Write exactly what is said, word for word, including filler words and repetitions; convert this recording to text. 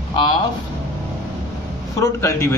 Of fruit cultivation.